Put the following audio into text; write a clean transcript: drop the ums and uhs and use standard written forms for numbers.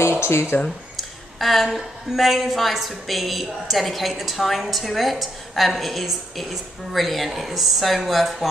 To them? Main advice would be dedicate the time to it. It is brilliant. It is so worthwhile.